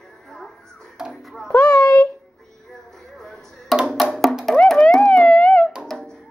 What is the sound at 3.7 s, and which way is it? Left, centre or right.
Music, centre.